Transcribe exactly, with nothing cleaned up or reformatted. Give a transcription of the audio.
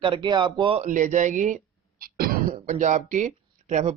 करके आपको ले जाएगी पंजाब की ट्रैफिक।